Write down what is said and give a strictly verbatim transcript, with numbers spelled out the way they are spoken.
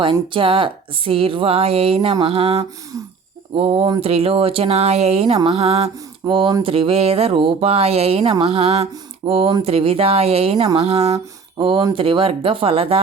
పంచశీర్వాయై నమః. ఓం త్రిలోచనాయై నమః. ఓం త్రివేదరూపాయై నమః. ఓం త్రివిధాయై నమః. ఓం త్రివర్గఫలదా.